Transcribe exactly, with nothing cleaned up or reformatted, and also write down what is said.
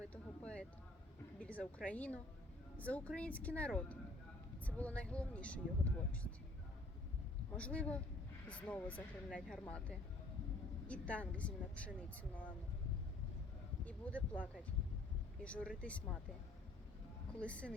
Того поета. Біль за Україну, за український народ. Це було найголовніше в його творчості. Можливо, знову загримлять гармати, і танк зімне пшеницю на лану. І буде плакать, і журитись мати, коли сини.